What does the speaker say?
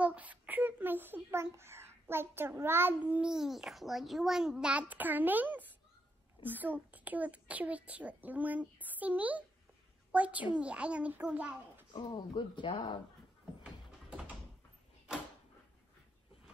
Looks cute, my headband, like the red mini clothes. You want that comments? So cute, cute, cute. You want to see me? Watch me. I'm gonna go get it. Oh, good job.